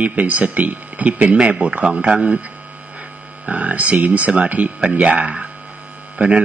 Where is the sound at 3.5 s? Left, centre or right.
Right.